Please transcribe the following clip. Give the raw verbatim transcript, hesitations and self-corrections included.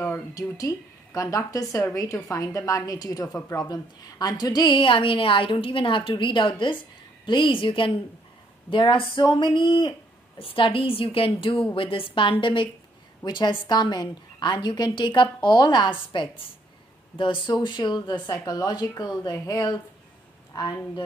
Duty, conduct a survey to find the magnitude of a problem. And today, I mean, I don't even have to read out this. Please, you can, there are so many studies you can do with this pandemic which has come in, and you can take up all aspects, the social, the psychological, the health, and